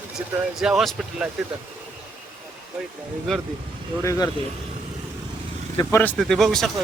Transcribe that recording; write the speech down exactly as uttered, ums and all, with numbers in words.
जिथं ज्या हॉस्पिटल आहे तिथं. बघितलं, ही गर्दी, एवढी गर्दी आहे. तिथली परिस्थिती बघू शकता.